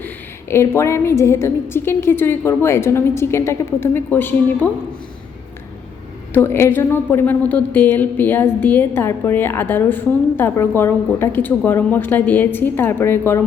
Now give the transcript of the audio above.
এরপরে আমি যেহেতু আমি চিকেন খিচুড়ি করব, এজন্য আমি চিকেনটাকে প্রথমে কষিয়ে নিব। তো এর জন্য পরিমাণ মতো তেল, পেঁয়াজ দিয়ে তারপরে আদা রসুন, তারপরে গোটা কিছু গরম মশলা দিয়েছি। তারপরে গরম